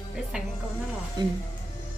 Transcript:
Bé sẵn con nó rồi. Ừ.